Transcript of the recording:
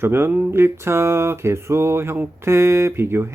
그러면 1차 계수 형태 비교해.